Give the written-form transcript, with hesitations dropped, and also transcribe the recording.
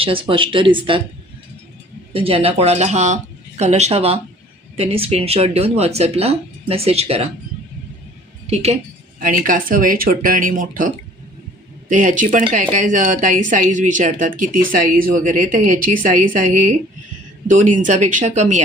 अशा स्पष्ट दिसतात. तर ज्यांना कोणाला हा कलश हवा त्यांनी स्क्रीनशॉट देऊन व्हॉट्सॲपला मेसेज करा. ठीक आहे. आणि कासव आहे छोटं आणि मोठं. तर ह्याची पण काय काय ताई साईज विचारतात, किती साईज वगैरे. तर ह्याची साईज आहे 2 इंचापेक्षा कमी.